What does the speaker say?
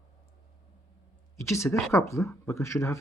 İçi sedef kaplı. Bakın şöyle hafif.